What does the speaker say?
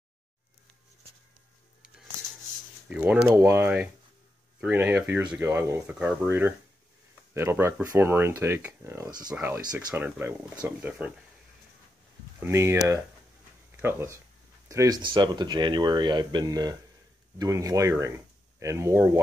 You want to know why 3.5 years ago I went with a carburetor? The Edelbrock Performer intake. Oh, this is a Holley 600, but I went with something different. On the Cutlass. Today's the 7th of January. I've been doing wiring and more.